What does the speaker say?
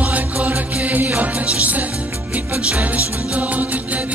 Moje korake i okrećeš se, ipak želiš moj dodir, tebi.